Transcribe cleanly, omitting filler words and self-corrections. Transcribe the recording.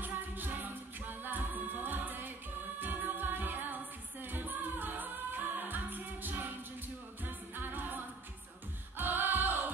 Try to change my life one more day, there would be nobody else to save. I can't change into a person I don't want to be, so oh.